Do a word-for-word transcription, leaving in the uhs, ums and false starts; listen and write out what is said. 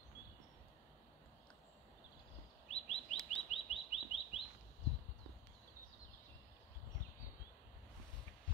(no speech)